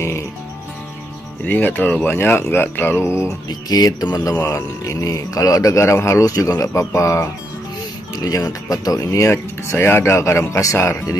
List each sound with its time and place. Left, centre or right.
1.4 s speech: left
3.4 s music: left
4.5 s speech: left
8.2 s speech: left